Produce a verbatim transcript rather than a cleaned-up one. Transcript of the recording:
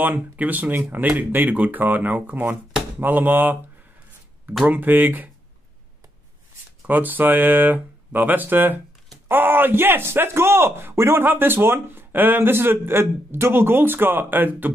On, give us something. I need a, need a good card now. Come on. Malamar, Grumpig, Clodsire, Larvesta. Oh, yes! Let's go! We don't have this one. Um, this is a, a double gold scar, a